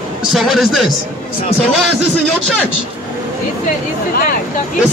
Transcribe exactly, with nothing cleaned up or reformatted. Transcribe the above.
So what is this? So why is this in your church? It's a, it's a, It's